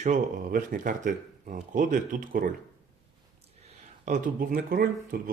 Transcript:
Що верхні карти колоди тут король. Але тут був не король, тут